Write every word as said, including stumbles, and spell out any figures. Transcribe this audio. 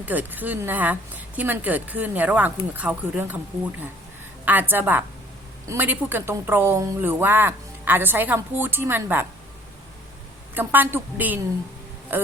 เกิดขึ้นนะคะที่มันเกิดขึ้นเนี่ยระหว่างคุณกับเขาคือเรื่องคำพูดค่ะ อาจจะแบบ ไม่ได้พูดกันตรงๆ หรือว่าอาจจะใช้คำพูดที่มันแบบ กำปั้นทุบดิน